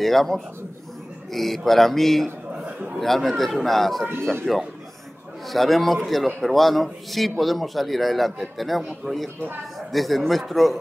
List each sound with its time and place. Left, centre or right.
0.0 s a man's voice: centre
2.5 s a sound: right
3.0 s a man's voice: centre